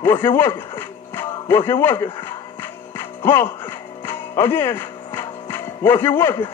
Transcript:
Work it, work it. Work it, work it. Come on. Again. Work it, work it.